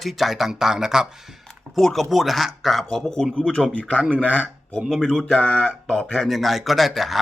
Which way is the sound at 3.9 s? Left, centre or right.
Right.